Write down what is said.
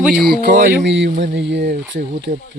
Хвою. Кальмії в мене є. Цей год я.